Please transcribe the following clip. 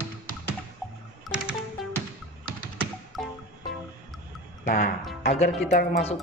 Nah, agar kita masuk